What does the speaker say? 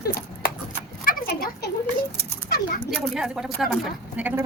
দিয়ে বলবি, হ্যাঁ, যে কয়টা ফুচকা আর পানি কয়টা। মানে।